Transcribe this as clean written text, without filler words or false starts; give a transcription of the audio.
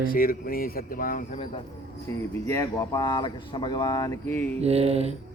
శ్రీ రుక్మిణీ సత్యభామ సమేత శ్రీ విజయ గోపాలకృష్ణ భగవానికి. జై.